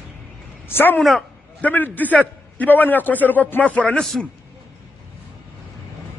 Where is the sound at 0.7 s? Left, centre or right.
Left.